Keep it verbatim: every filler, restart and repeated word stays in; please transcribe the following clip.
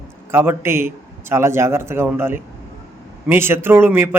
కాబట్టి చాలా జాగ్రత్తగా ఉండాలి. మీ శత్రువులు మీపై.